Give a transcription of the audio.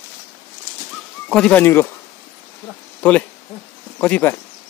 कति पायो निङ्ग्रो तोले? कति पायो?